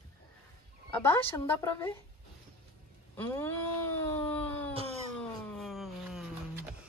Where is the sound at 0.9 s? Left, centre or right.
Centre.